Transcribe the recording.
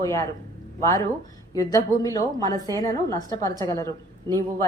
పోయారు. వారు యుద్ధభూమిలో మన సేనను నష్టపరచగలరు. నీవు.